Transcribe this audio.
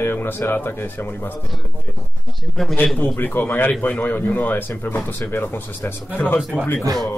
Una serata che siamo rimasti contenti. E il pubblico, magari poi noi ognuno è sempre molto severo con se stesso, però il pubblico.